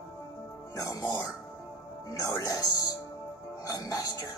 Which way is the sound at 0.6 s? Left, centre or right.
Left.